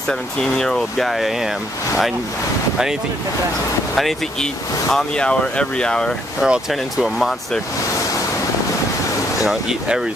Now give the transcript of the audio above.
17-year-old guy I am, I need to eat on the hour, every hour, or I'll turn into a monster. And I'll eat everything.